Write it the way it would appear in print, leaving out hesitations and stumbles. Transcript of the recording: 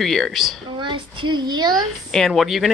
Years. The last 2 years. And what are you going